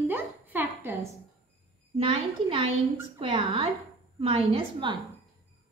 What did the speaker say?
The factors 99 squared minus 1.